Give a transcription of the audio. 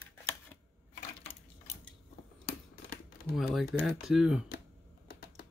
Oh, I like that too.